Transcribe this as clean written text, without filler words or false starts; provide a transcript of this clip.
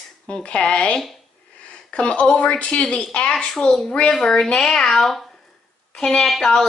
Okay. Come over to the actual river now. Connect all